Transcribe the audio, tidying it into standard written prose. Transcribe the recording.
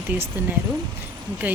తీస్తున్నారు. ఇంకా.